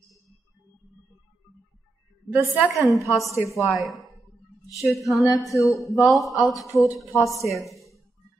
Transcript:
The second positive wire should connect to valve output positive.